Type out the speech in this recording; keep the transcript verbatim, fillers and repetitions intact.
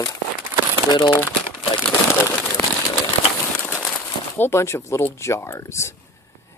Little, if I can get this open here, let me show you. A whole bunch of little jars.